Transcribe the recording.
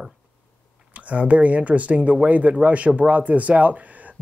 Very interesting the way that Russia brought this out.